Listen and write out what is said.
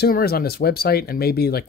Consumers on this website and maybe like